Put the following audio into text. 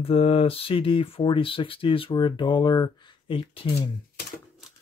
The CD 4060s were $1.18.